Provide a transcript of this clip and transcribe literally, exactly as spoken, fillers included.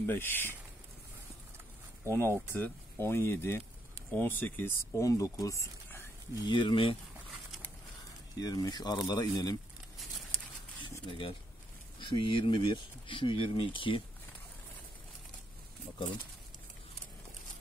beş, on altı, on yedi, on sekiz, on dokuz, yirmi, yirmi, şu aralara inelim. Şöyle gel. Şu yirmi bir, şu yirmi iki. Bakalım.